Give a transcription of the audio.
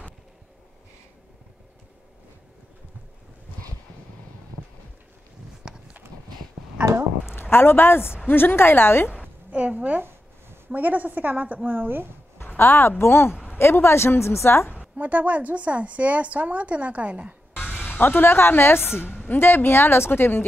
Alo? Alo baz, m jwenn kay la wi. E vre? Mwen gentan soti kay matant mwen wi. Ah bon! Epi w pa janm di m sa? Mwen ta pral di w sa, se yè swa mwen rantre nan kay la. Antoulèka mèsi. M te byen alèz kote m te.